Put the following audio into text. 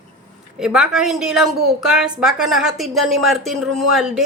Eh baka hindi lang bukas, baka nahatid na ni Martin Romualdez.